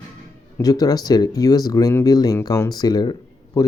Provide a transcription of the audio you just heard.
যুক্তরাষ্ট্রের US green building কাউন্সিলের।